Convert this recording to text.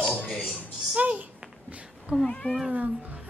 Oke. Hai, aku mau pulang.